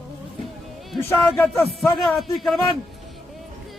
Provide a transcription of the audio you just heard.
विशाळगडचं सगळं अतिक्रमण.